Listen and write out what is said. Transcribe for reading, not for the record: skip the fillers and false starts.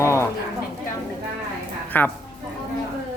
191 ได้ค่ะ ครับ